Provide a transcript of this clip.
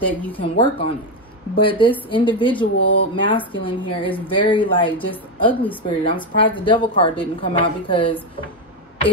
That you can work on it. But this individual masculine here is very like just ugly spirited. I'm surprised the devil card didn't come out because